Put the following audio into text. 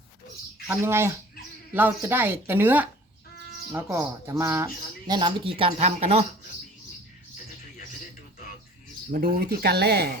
ทำยังไง เราจะได้แต่เนื้อ แล้วก็จะมาแนะนำวิธีการทำกันเนาะ มาดูวิธีการแล่